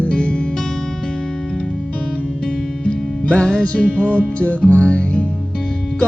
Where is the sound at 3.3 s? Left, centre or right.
Left.